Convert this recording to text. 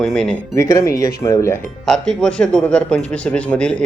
मोहिमेने विक्रमी यश मिळवले आहे. आर्थिक वर्ष 2025-26 मधील.